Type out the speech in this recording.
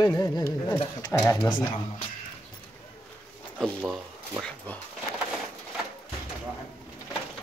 هنا صح. الله مرحبا.